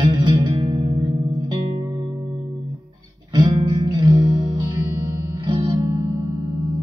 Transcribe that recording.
(no speech)